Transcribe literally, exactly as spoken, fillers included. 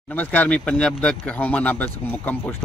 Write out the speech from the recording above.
नमस्कार, मी पंजाब डख, हवामान अभ्यासक, मुक्काम पोस्ट.